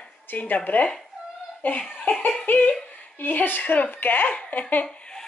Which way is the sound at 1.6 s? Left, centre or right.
Left.